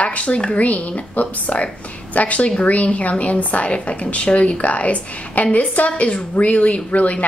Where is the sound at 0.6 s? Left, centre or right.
Left.